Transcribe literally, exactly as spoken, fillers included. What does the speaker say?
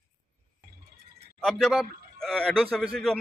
अब जब आप एडोन सर्विसेज जो हमने।